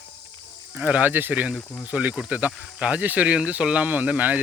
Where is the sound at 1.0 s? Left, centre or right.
Right.